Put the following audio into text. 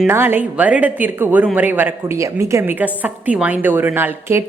நாளை வருடத்திற்கு ஒரு முறை வரக்கூடிய மிக மிக சக்தி வாய்ந்த ஒரு நாள்.